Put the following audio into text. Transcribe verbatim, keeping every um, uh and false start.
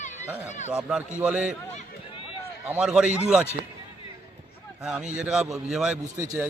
হ্যাঁ, তো আপনার কি বলে, আমার ঘরে ইঁদুর আছে। হ্যাঁ, আমি যেটা যেভাবে বুঝতে চাই।